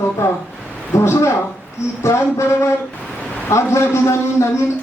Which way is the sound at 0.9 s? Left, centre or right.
Left.